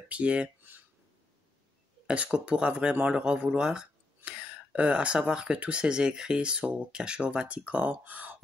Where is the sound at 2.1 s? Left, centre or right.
Right.